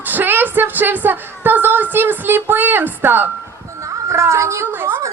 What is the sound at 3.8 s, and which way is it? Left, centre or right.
Speech, right.